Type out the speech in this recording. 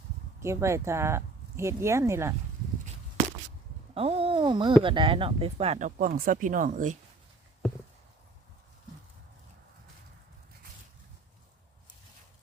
เก็บไว้ถ้าเฮ็ดแย้มนี่ล่ะ โอ้มือก็ได้เนาะไปฟาดเอากล้องซะพี่น้องเอ้ย